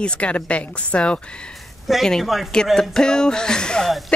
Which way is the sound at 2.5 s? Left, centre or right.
Centre.